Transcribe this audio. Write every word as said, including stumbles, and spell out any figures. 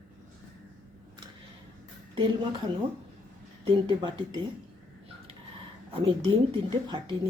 তেল মাখানো তিনটে বাটিতে আমি ডিম তিনটে ফাটিয়ে।